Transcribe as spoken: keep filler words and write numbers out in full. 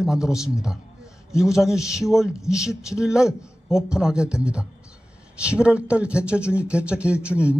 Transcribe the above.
만들었습니다. 이 구장이 시월 이십칠일 날 오픈하게 됩니다. 십일월 달 개최 중이, 개최 계획 중에 있는.